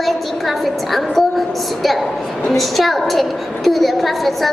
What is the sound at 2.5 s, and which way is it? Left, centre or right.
A woman's voice, centre.